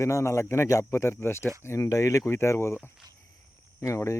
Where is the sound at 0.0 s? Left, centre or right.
Left.